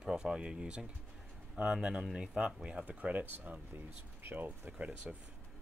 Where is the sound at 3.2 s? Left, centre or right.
Right.